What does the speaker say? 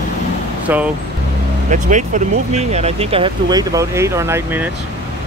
So let's wait for the Muvmi, and I think I have to wait about 8 or 9 minutes.